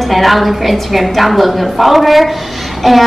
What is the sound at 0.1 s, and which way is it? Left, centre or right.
A woman's voice, centre.